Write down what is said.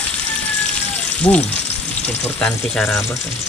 Boom! Importante sa harabas. Eh.